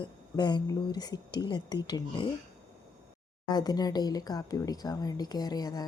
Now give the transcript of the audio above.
ബാംഗ്ലൂർ സിറ്റിയിലെത്തിയിട്ടുണ്ട്. അതിനിടയിൽ കാപ്പി കുടിക്കാൻ വേണ്ടി കയറിയതാണ്.